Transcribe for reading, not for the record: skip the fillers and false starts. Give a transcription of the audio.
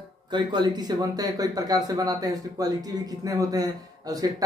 कई क्वालिटी से बनते हैं, कई प्रकार से बनाते हैं, उसके क्वालिटी भी कितने होते हैं और उसके।